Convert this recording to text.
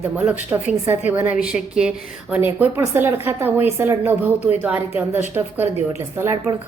એકદમ અલગ સ્ટફિંગ સાથે બનાવી શકીએ. અને કોઈ પણ સલાડ ખાતા હોય, સલાડ ન ભાવતું હોય તો આ રીતે અંદર સ્ટફ કરી દો એટલે સલાડ પણ.